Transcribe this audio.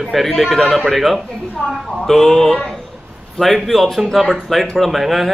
फेरी लेके जाना पड़ेगा। तो फ्लाइट भी ऑप्शन था, बट फ्लाइट थोड़ा महंगा है।